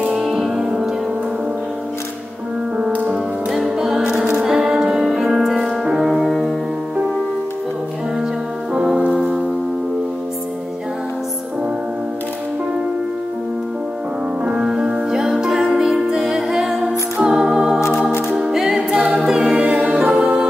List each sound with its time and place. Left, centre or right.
0.1 s music: centre
3.1 s music: centre
8.7 s music: centre
14.5 s music: centre
19.1 s a capella: centre
19.5 s music: right